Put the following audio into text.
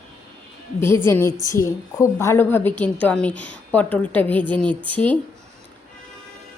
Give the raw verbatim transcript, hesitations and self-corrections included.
ভেজে নিচ্ছি। খুব ভালোভাবে কিন্তু আমি পটলটা ভেজে নিচ্ছি।